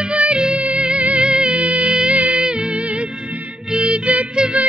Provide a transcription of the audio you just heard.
Творец, видят.